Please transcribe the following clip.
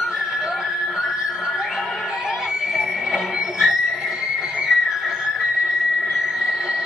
(no speech)